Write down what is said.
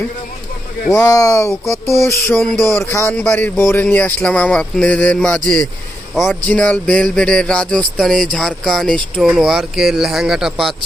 Wow, কত সুন্দর খানবাড়ির বউরে নিয়ে আসলাম আপনাদের মাঝে। অরিজিনাল ভেলভেটের রাজস্থানি ঝাড়খান্ড স্টোন ওয়ার্কের লেহেঙ্গাটা পাচ্ছেন।